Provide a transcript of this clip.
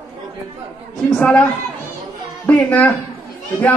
Simsala, Bin, vediamo.